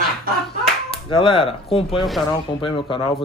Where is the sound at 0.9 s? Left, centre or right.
Centre.